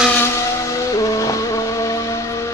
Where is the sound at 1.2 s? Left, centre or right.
Centre.